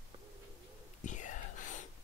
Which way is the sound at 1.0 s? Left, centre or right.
Left.